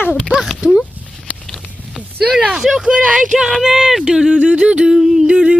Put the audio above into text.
Partout. Ceux-là. Chocolat et caramel.